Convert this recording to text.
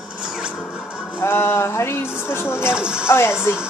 How do you use the special again? Oh yeah, Z.